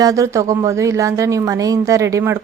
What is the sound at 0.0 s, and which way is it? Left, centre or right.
Speech, centre.